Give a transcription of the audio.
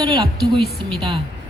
앞두고 있습니다.